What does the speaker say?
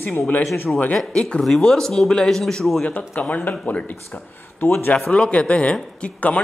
Mobilisation शुरू हो गया। एक रिवर्स मोबिलाइजेशन भी शुरू हो गया था कमंडल पॉलिटिक्स का। तो वो जैफरुल्लाह कहते हैं कि